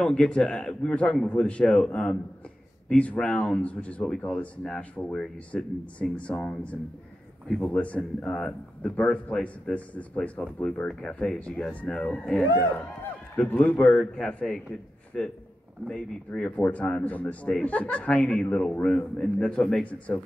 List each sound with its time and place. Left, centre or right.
0.0 s a man's voice: centre
7.4 s a man's voice: centre
7.7 s a man's voice: centre
13.9 s a man's voice: centre
16.3 s a man's voice: centre